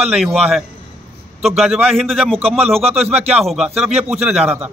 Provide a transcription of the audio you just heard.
नहीं हुआ है। तो ग़ज़वा हिंद जब मुकम्मल होगा तो इसमें क्या होगा, सिर्फ ये पूछने जा रहा था।